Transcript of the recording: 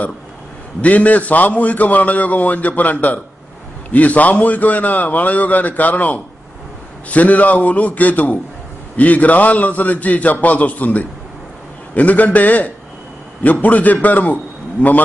దీన్నే సామూహిక మరణయోగము అని చెప్పని అంటారు. ఈ సామూహికమైన మరణయోగానికి కారణం శని, రాహువులు, కేతువు. ఈ గ్రహాలను అనుసరించి చెప్పాల్సి వస్తుంది. ఎందుకంటే ఎప్పుడు చెప్పారు.